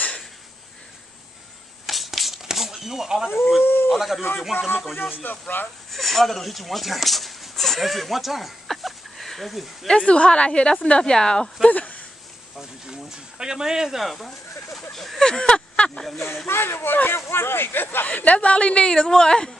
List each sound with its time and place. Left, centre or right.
1.9 s a sound: centre
3.6 s a sound: left
3.9 s speech: centre
4.6 s speech: left
5.9 s a sound: centre
9.8 s speech: left
11.6 s speech: left
13.4 s speech: centre
15.2 s a sound: centre
16.4 s speech: left
18.0 s speech: left
18.9 s a woman's voice: centre